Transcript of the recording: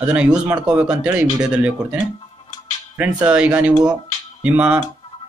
ಅದನ್ನು ಯೂಸ್ ಮಾಡ್ಕೋಬೇಕಂತೇಳಿ ಈ ವಿಡಿಯೋದಲ್ಲಿ ಕೊಡ್ತೀನಿ. ಫ್ರೆಂಡ್ಸ್, ಈಗ ನೀವು ನಿಮ್ಮ